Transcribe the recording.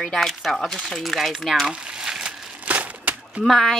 Died, so I'll just show you guys now. My